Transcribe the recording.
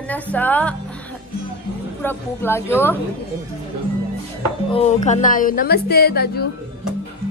खाना सा पुरा भोक लाग्यो। ओ, खाना आयो। नमस्ते दाजु।